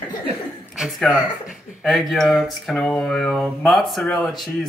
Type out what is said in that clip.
It's got egg yolks, canola oil, mozzarella cheese.